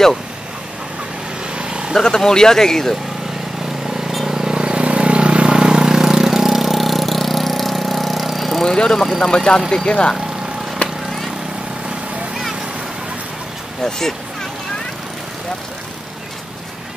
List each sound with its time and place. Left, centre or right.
1.5 s vehicle: right
2.0 s speech: centre
4.3 s vehicle: centre
4.6 s vehicle: right
5.6 s vehicle: right; by 8.6 s centre
8.6 s speech: left
10.8 s vehicle: left
13.8 s speech: centre